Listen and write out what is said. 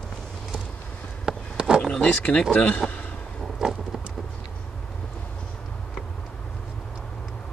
And on this connector.